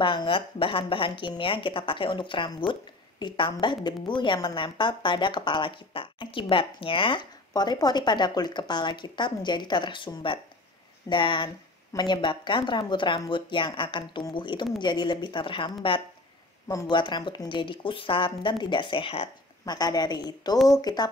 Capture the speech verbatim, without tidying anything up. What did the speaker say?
Banget bahan-bahan kimia yang kita pakai untuk rambut, ditambah debu yang menempel pada kepala kita. Akibatnya, pori-pori pada kulit kepala kita menjadi tersumbat dan menyebabkan rambut-rambut yang akan tumbuh itu menjadi lebih terhambat, membuat rambut menjadi kusam dan tidak sehat. Maka dari itu, kita